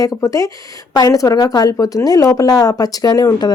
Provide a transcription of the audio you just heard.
లేకపోతే పైన త్వరగా కాలిపోతుంది, లోపల పచ్చిగానే ఉంటుంది.